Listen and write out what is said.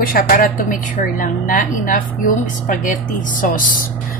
Siya para to make sure lang na enough yung spaghetti sauce.